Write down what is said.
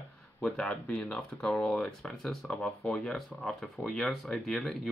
Would that be enough to cover all the expenses? About 4 years. After 4 years, ideally, you